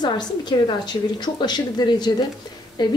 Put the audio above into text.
Kızarsın, bir kere daha çevirin. Çok aşırı derecede.